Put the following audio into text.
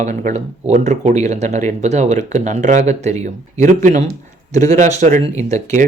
மகன்களும் ஒன்று கூடியிருந்தனர் என்பது அவருக்கு நன்றாக தெரியும். இருப்பினும் திருதராஷ்டிரரின் இந்த